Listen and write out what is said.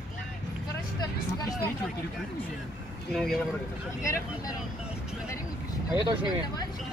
Короче, только с Смотри, с третьего перепрыгни. Ну, я попробую. Игорек, подари мне. А я тоже не умею.